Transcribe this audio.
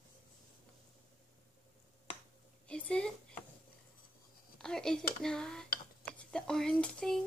Is it? Or is it not? Is it the orange thing?